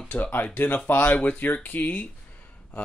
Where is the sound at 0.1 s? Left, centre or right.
Left.